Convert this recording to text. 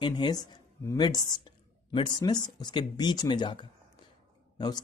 In his midst, midst means उसके बीच में जाकर, मैं।